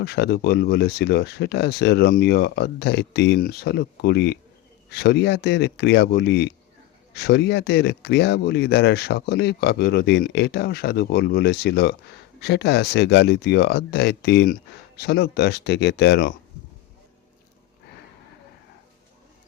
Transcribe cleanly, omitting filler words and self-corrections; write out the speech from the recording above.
সাধু পৌল বলেছিল, সেটা আছে রোমীয় অধ্যায় 3 শ্লোক 20। শরিয়াতের ক্রিয়াবলী দ্বারা সকলেই পাপের অধীন, এটাও সাধু পৌল বলেছিল, সেটা আছে গালাতীয় অধ্যায় 3 শ্লোক 10 থেকে 13।